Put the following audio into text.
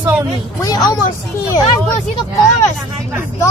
We almost here. Guys, go see the forest. It's